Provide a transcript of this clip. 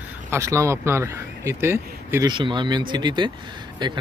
আসলাম আপনার ইতে Hiroshima main সিটিতে। এখানে।